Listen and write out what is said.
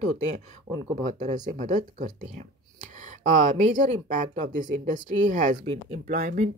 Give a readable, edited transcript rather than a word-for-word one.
होते हैं उनको बहुत तरह से मदद करते हैं। Major impact of this industry has been employment.